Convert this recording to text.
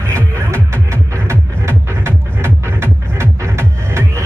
(no speech)